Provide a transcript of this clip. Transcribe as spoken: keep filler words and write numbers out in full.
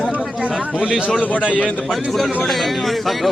Police వాళ్ళు కూడా ఏంది పట్టుకున్నట్టు.